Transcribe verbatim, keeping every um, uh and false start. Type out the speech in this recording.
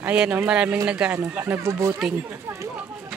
Ayan o, maraming nag-ano, nagbubuting.